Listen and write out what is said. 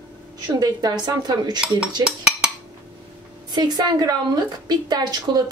Şunu da eklersem tam 3 gelecek. 80 gramlık bitter çikolata.